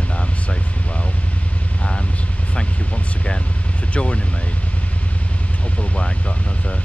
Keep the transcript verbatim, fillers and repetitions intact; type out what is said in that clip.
I'm safe and well, and thank you once again for joining me. Oh, by the way, I got another.